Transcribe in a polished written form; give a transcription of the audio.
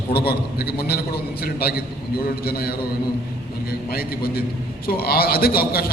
ಕೊಡಬಾರ್ದು. ಯಾಕೆ ಮೊನ್ನೆ ಕೂಡ ಒಂದು ಇನ್ಸಿಡೆಂಟ್ ಆಗಿತ್ತು, ಒಂದು ಏಳೆಂಟು ಜನ ಯಾರೋ ಏನೋ ನನಗೆ ಮಾಹಿತಿ ಬಂದಿತ್ತು. ಸೊ ಅದಕ್ಕೆ ಅವಕಾಶ.